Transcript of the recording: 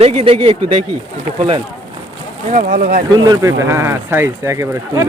দেখি দেখি একটু দেখি, একটু খোলেন। ভালো ভাই, সুন্দর পেঁপে। হ্যাঁ হ্যাঁ, সাইজ একেবারে সুন্দর।